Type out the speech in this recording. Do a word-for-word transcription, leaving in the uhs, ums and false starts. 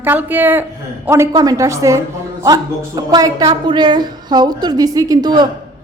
কালকে হ্যাঁ। অনেক কমেন্ট আসছে, অনেক comment আসছে, inbox ও আমাকে কয়েকটা অনেক comment করছে। আপুরে হ্যাঁ, উত্তর দিছি, কিন্তু হ্যাঁ।